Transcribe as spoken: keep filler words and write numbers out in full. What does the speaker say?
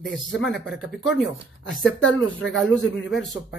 De esta semana para Capricornio. Acepta los regalos del universo.